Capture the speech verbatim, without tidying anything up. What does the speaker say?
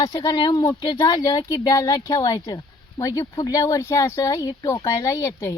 असं का नाही मोठं झालं की ब्याला ठेवायचं, म्हणजे पुढल्या वर्षी असं हे टोकायला येतंय.